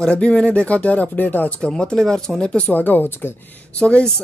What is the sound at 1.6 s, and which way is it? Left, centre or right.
Speech, centre.